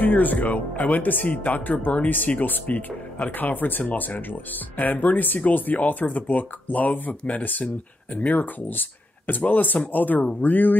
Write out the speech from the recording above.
Years ago, I went to see Dr. Bernie Siegel speak at a conference in Los Angeles. And Bernie Siegel is the author of the book, Love, Medicine, and Miracles, as well as some other really,